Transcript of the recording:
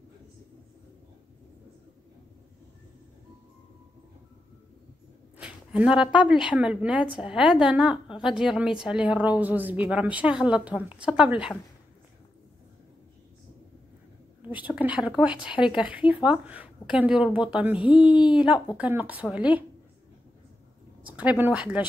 هنا راه طاب اللحم البنات، عاد أنا غادي رميت عليه الروز والزبيب، راه ماشي غلطهم حتى طاب اللحم. شفتوا كنحركو واحد التحريكه خفيفة وكنديروا البوطه مهيله وكنقصوا عليه تقريبا واحد.